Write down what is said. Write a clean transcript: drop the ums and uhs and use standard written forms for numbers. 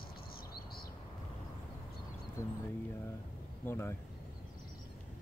Than the mono.